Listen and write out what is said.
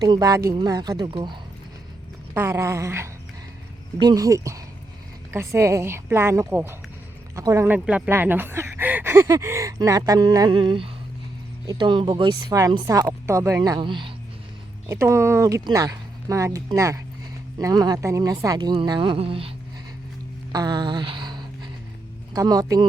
Baging, mga kadugo, para binhi, kasi plano ko, ako lang nagplaplano, natamnan itong Bugoy's Farm sa October ng itong gitna, mga gitna ng mga tanim na saging ng kamoting.